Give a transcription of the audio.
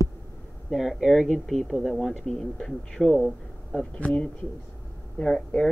There are arrogant people that want to be in control of communities. There are